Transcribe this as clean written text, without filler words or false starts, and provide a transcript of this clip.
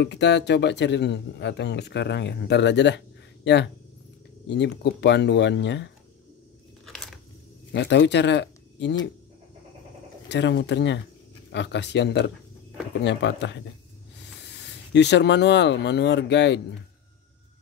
Kita coba cari atau enggak sekarang ya, ntar aja dah ya. Ini buku panduannya. Nggak tahu cara ini, cara muternya. Ah, kasihan ntar takutnya patah itu. User manual, manual guide.